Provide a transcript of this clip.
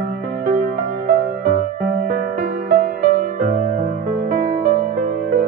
(no speech)